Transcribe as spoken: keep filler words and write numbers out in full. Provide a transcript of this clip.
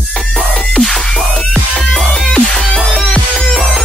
(no speech)